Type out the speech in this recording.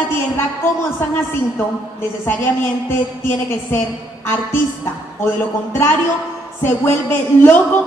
Tierra como San Jacinto necesariamente tiene que ser artista, o de lo contrario se vuelve loco.